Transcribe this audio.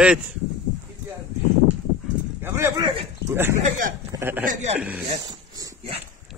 Evet. Gel buraya, buraya gel. Buraya gel. Buraya gel. Gel. Gel.